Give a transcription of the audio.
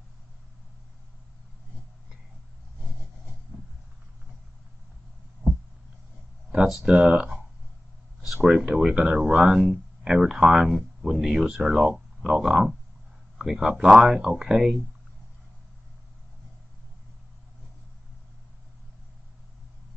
That's the script we're gonna run every time when the user log on. Click apply, OK.